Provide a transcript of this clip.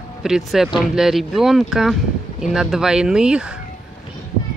Прицепом для ребенка и на двойных.